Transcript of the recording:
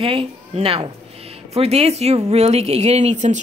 Okay, now for this, you're gonna need some